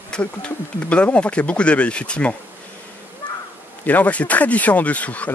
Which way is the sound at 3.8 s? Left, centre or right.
Left.